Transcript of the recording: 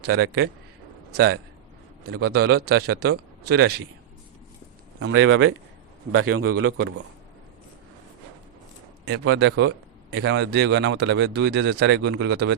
4 একে 4, তাহলে কত হলো? 484। আমরা এইভাবে বাকি অঙ্কগুলো করব। এরপর দেখো, এখানে আমাদের দুই ঘর নামাতে হবে। 2 দিয়ে 4 গুণ করলে কত হবে?